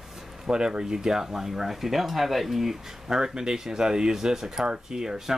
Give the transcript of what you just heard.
Whatever you got lying around. If you don't have that, my recommendation is either use this, a car key, or